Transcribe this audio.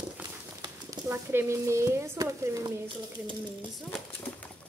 La Creme Meso, La Creme Meso, La Creme Meso.